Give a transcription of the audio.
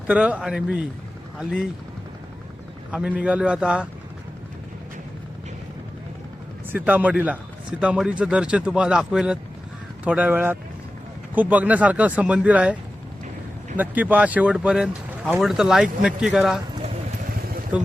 मित्र आणि मी आली, आम्ही निघालो आता सीतामढीला. सीतामढीचं दर्शन तुम्हाला दाखवेलच थोड्या वेळात. खूप बघण्यासारखं असं मंदिर आहे, नक्की पहा शेवटपर्यंत. आवडतं लाईक नक्की करा.